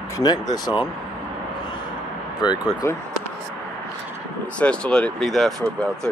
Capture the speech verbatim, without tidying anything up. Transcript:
Connect this on very quickly. It says to let it be there for about thirty.